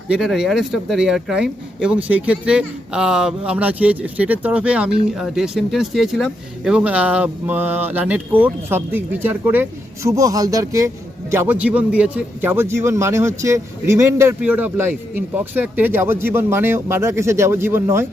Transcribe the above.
যেটা rarest of the rare crime, এবং সেই ক্ষেত্রে আমরা স্টেটের তরফে আমি ডেথ সেন্টেন্স চেয়েছিলাম এবং লার্নেড কোর্ট সব দিক বিচার করে শুভ হালদারকে যাবজ্জীবন দিয়েছে। যাবজ্জীবন মানে হচ্ছে remainder period of life. In POCSO অ্যাক্টে যাবজ্জীবন মানে মার্ডার কেসে যাবজ্জীবন নয়।